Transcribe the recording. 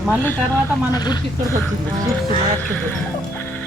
మళ్ళీ తర్వాత మన గుడిసి ఇక్కడికి వచ్చింది షిఫ్ట్ లాస్ట్.